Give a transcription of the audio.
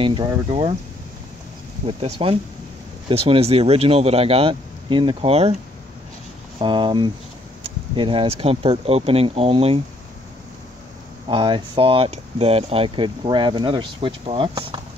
Main driver door with this one. This one is the original that I got in the car. It has comfort opening only. I thought that I could grab another switch box.